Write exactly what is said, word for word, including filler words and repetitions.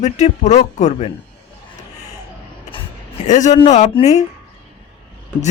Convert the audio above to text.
তদবিরটি প্রয়োগ করবেন। এজন্য আপনি।